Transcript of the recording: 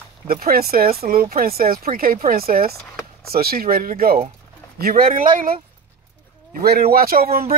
The princess, the little princess, pre-K princess. So she's ready to go. You ready, Layla? You ready to watch over them,